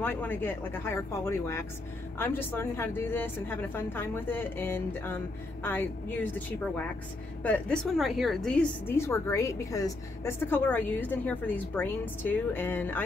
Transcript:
Might want to get like a higher quality wax. I'm just learning how to do this and having a fun time with it, and I used the cheaper wax. But this one right here, these were great because that's the color I used in here for these brains too, and I